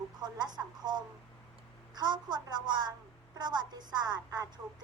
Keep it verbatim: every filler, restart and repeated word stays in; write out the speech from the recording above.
บุคคลและสังคม ข้อควรระวัง ประวัติศาสตร์อาจถูก